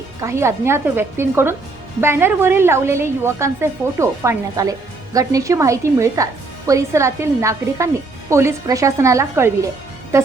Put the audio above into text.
काही अज्ञात व्यक्तींकडून बॅनरवरील लावलेले युवकांचे फोटो फाडण्यात आले. घटनेची माहिती मिळताच परिसरातील नागरिकांनी पोलीस प्रशासनाला कळविले.